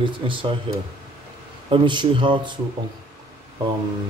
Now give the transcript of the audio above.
It inside here. Let me show you how to.